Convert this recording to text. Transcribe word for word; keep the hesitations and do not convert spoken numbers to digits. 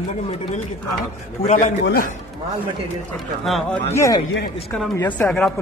अंदर का मटेरियल कितना है, हाँ, पूरा लाइन बोला। माल मटेरियल चेक करना। हाँ, और ये है ये है इसका नाम यस है। अगर आपको।